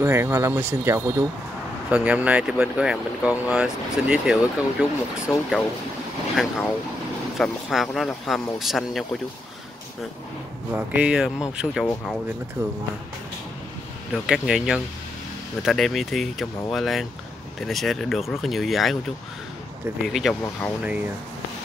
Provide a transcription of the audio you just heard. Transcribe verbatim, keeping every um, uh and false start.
Cửa hàng Hoa Lan Minh xin chào cô chú. Phần ngày hôm nay thì bên cửa hàng bên con uh, xin giới thiệu với các cô chú một số chậu hoàng hậu và mặt hoa của nó là hoa màu xanh nha cô chú. Và cái một số chậu hoàng hậu thì nó thường được các nghệ nhân người ta đem đi thi trong hội hoa lan thì nó sẽ được rất là nhiều giải cô chú. Tại vì cái dòng hoàng hậu này.